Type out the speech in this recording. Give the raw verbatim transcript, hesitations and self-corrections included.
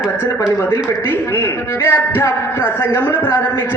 వచ్చిన పని వదిలిపెట్టి వ్యర్థ ప్రసంగములు ప్రారంభించారు.